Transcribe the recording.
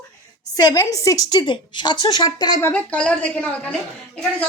760-তে, 760 টাকায় পাবে। কালার দেখে নাও এখানে। এখানে।